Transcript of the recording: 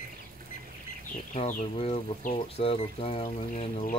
It probably will before it settles down, and then the